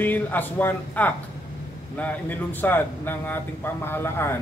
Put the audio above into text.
Heal as One Act na inilunsad ng ating pamahalaan.